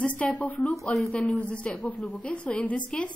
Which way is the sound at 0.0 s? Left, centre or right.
Centre.